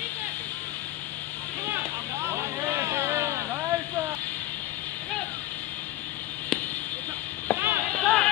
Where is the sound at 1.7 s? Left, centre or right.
Right.